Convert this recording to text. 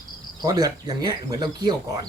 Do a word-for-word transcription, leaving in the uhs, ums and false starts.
พอเดือดอย่างเงี้ยเหมือนเราเคี่ยวก่อน